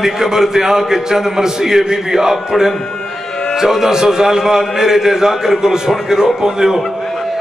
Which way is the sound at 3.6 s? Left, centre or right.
Centre.